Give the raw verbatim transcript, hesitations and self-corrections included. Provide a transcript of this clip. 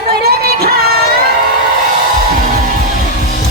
หน่อยได้ไหมคะ